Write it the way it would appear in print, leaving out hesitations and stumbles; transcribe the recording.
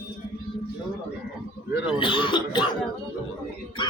వేరే వాళ్ళు.